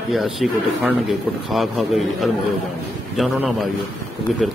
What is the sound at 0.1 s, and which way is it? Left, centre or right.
Speech, centre.